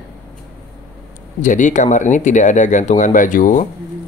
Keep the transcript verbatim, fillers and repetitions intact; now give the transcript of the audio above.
Jadi kamar ini tidak ada gantungan baju.